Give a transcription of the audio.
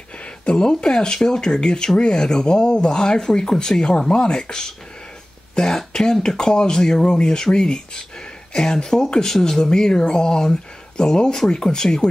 The low-pass filter gets rid of all the high-frequency harmonics that tend to cause the erroneous readings and focuses the meter on the low frequency,